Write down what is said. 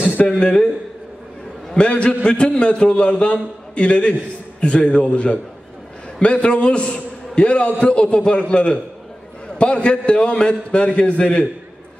Sistemleri mevcut bütün metrolardan ileri düzeyde olacak. Metromuz yeraltı otoparkları, park et devam et merkezleri,